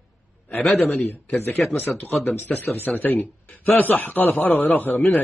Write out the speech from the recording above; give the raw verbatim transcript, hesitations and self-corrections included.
عبادة مالية كالزكاة مثلا تقدم استسلف سنتين فيصح. قال فأرى غيرها خيرا منها.